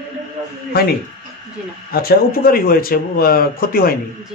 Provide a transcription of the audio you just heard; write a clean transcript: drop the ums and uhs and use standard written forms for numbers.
হয়নি? আচ্ছা, উপকারী হয়েছে, ক্ষতি হয়নি।